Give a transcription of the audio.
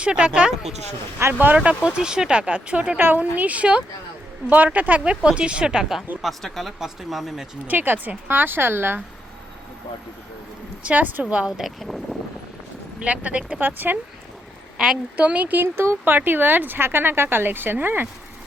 টাকা। 2500 টাকা। আর বড়টা 2500 টাকা, ছোটটা 1900, বড়টা থাকবে 2500 টাকা। ওর পাঁচটা কালার, পাঁচটাই মামে ম্যাচিং। ঠিক আছে, মাশাআল্লাহ, জাস্ট ওয়াও। দেখেন ব্ল্যাকটা দেখতে পাচ্ছেন, একদমই কিন্তু পার্টি ওয়্যার ঝাঁকানাকা কালেকশন। হ্যাঁ।